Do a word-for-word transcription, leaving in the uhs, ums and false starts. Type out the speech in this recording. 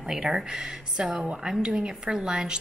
Later. So I'm doing it for lunch.